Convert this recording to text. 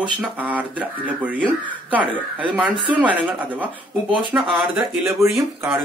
ആർദ്ര ഇലപൊഴിയും കാടുകൾ. അതായത് മൺസൂൺ വനങ്ങൾ അഥവാ ഉപോഷ്ണ ആർദ്ര ഇലപൊഴിയും കാടുകൾ.